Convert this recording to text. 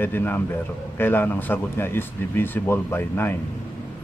Any number, kailangan ang sagot niya is divisible by 9.